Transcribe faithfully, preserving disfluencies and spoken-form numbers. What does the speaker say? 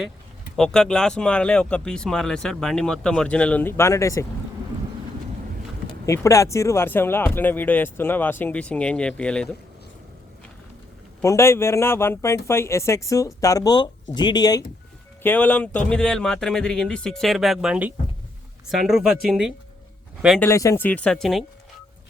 ఒక్క గ్లాస్ మారలే, ఒక్క piece మారలే sir. బండి మొత్తం ఒరిజినల్ ఉంది. బానటేసే. ఇప్పుడే వచ్చిర్రు వర్షంలో, అట్లనే వీడియో చేస్తున్నా. వాషింగ్ బీషింగ్ ఏం చేపించలేదు. Hyundai Verna one point five S X turbo G D I, కేవలం తొమ్మిది వేలు మాత్రమే తిరిగింది. Six air bag బండి. సన్ రూఫ్ వచ్చింది, వెంటిలేషన్ సీట్స్ వచ్చినాయి.